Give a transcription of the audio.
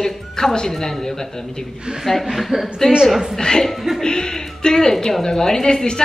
るかもしれないので、よかったら見てみてください。ということで、今日の動画は終わりです。